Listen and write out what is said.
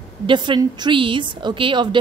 Different trees, okay, of